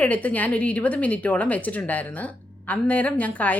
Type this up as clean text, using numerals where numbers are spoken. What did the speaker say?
എടുത്ത് ഞാനൊരു 20 മിനിറ്റോളം വെച്ചിട്ടുണ്ടായിരുന്നു. അന്നേരം ഞാൻ കായ